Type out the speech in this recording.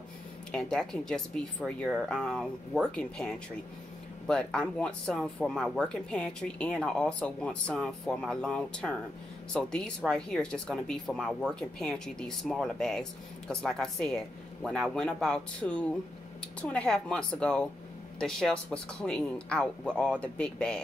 And that can just be for your working pantry. But I want some for my working pantry, and I also want some for my long term. So these right here is just going to be for my working pantry, these smaller bags. Because like I said, when I went about two and a half months ago, the shelves was cleaned out with all the big bags.